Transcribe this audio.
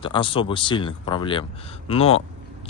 Особо сильных проблем. Но